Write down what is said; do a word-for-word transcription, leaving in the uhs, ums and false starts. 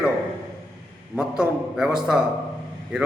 మొత్తం వ్యవస్థ.